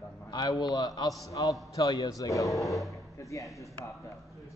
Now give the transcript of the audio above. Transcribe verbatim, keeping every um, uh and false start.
I will. Uh, I'll I'll tell you as they go. Because yeah, it just popped up.